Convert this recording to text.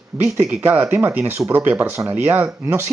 Viste que cada tema tiene su propia personalidad, no.